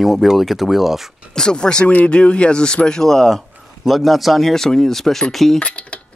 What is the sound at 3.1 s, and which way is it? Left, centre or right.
Speech, centre.